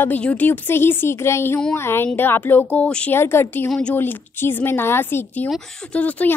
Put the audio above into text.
YouTube से ही सीख रही हूँ एंड आप लोगों को शेयर करती हूँ जो चीज़ मैं नया सीखती हूँ। तो दोस्तों।